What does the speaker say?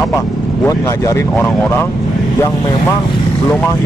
Apa? Buat ngajarin orang-orang yang memang belum mahir.